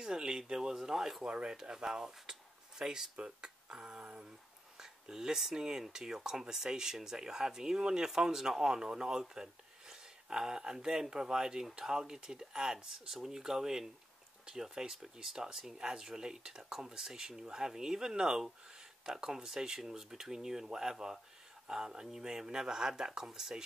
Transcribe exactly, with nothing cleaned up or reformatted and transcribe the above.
Recently, there was an article I read about Facebook um, listening in to your conversations that you're having, even when your phone's not on or not open, uh, and then providing targeted ads. So when you go in to your Facebook, you start seeing ads related to that conversation you were having, even though that conversation was between you and whatever, um, and you may have never had that conversation.